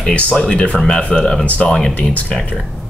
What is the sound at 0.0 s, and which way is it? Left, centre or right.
Speech, left.